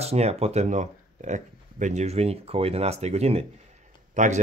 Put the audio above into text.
A potem no, jak będzie już wynik około 11 godziny. Także.